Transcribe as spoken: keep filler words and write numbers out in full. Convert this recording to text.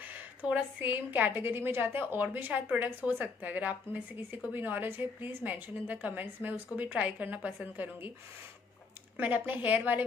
थोड़ा same category में जाता है और भी शायद प्रोडक्ट्स हो सकता है। अगर आप में से किसी को भी नॉलेज है, please mention in the comments, मैं उसको भी ट्राई करना पसंद करूँगी। मैंने अपने हेयर वाले।